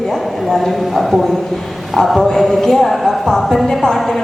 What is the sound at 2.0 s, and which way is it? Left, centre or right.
A woman's voice, centre.